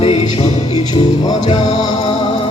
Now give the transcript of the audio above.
সব কিছু মজা।